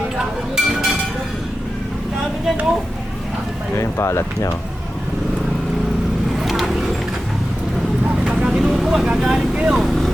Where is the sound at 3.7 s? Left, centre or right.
Left.